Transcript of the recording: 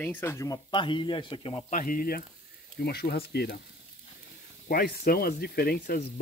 De uma parrilha, isso aqui é uma parrilha e uma churrasqueira. Quais são as diferenças?